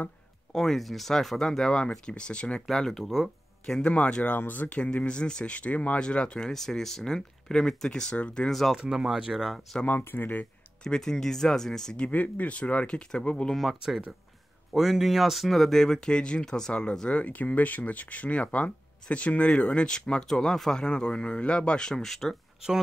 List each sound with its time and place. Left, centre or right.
0.5 s speech: centre
2.7 s speech: centre
3.0 s speech: centre
3.8 s speech: left
6.5 s speech: centre
8.5 s speech: centre
8.7 s speech: centre
9.8 s speech: left
10.8 s speech: centre
12.1 s speech: left
13.6 s speech: centre
17.1 s speech: left; by 20.8 s centre
20.8 s speech: centre